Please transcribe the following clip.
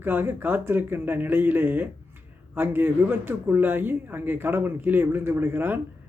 காத்திருக்கின்ற நிலையிலே அங்கே விபத்துக்குள்ளாகி அங்கே கணவன் கீழே விழுந்து விடுகிறான்.